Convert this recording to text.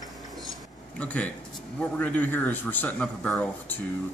Okay, what we're going to do here is we're setting up a barrel to